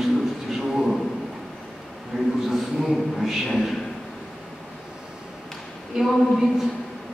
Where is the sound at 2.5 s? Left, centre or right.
Centre.